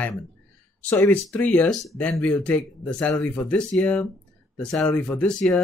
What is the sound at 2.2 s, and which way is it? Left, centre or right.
Speech, centre.